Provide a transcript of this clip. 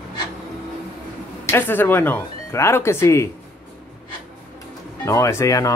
Este es el bueno, claro que sí. No, ese ya no.